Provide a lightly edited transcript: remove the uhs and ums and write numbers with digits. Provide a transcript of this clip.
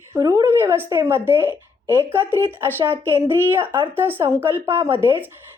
रूढ व्यवस्थेमध्ये एकत्रित अशा केंद्रीय अर्थसंकल्पामध्येच.